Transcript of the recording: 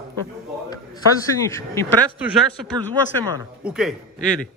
Faz o seguinte, empresta o Gerson por uma semana. O quê? Ele.